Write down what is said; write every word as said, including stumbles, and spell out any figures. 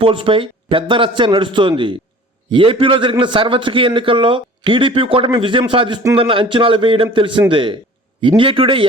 Poles పై పెద్ద రచ్చ నడుస్తోంది. ఏపీలో జరిగిన సార్వత్రిక ఎన్నికల్లో టీడీపీ కూటమి విజయం సాధిస్తుందన్న అంచనాలు వేయడం తెలిసిందే. India today.